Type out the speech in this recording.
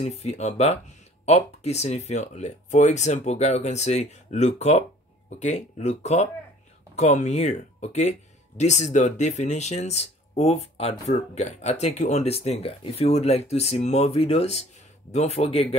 Siyifi anba, up ki siyifi anlè. For example, guys, you can say look up, okay? Look up, come here, okay? This is the definitions of adverb, guys. I think you understand, guys. If you would like to see more videos, don't forget, guys.